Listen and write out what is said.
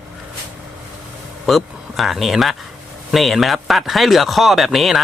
ปึ๊บ นี่เห็นไหม นี่เห็นไหมครับ ตัดให้เหลือข้อแบบนี้นะ